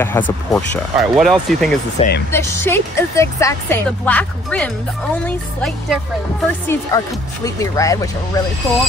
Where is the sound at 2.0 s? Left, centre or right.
Left.